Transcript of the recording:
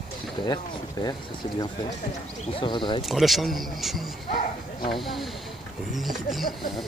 Super, super, ça c'est bien fait. On se redresse. Relâche rien, relâche rien. Ouais. Oui, c'est bien.